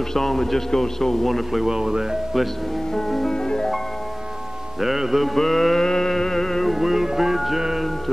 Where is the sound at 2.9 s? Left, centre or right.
Centre.